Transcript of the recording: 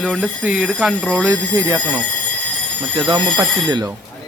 അതുകൊണ്ട് speed control ചെയ്ത് ശരിയാക്കണം, മറ്റേതാകുമ്പോ പറ്റില്ലല്ലോ.